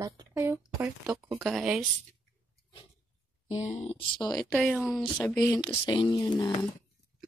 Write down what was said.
Ito pa yung kwarto ko, guys. Yan. So, ito yung sabihin ko sa inyo na.